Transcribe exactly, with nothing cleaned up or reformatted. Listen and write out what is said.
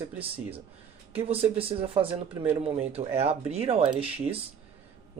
Precisa. O que você precisa fazer no primeiro momento é abrir a O L X.